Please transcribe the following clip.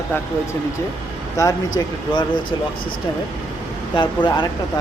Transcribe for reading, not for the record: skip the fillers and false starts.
তাক রয়েছে নিচে, তার নিচে একটা ড্রয়ার রয়েছে লক সিস্টেমের। তারপরে আরেকটা তাক।